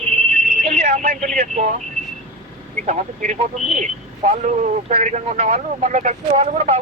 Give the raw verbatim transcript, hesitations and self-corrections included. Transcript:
పెళ్లి ఆ అమ్మాయిని పెళ్లి చేసుకో, ఈ సమస్య తీరిపోతుంది. వాళ్ళు పేదరికంగా ఉన్న వాళ్ళు మళ్ళీ కలిసి వాళ్ళు కూడా బాగు.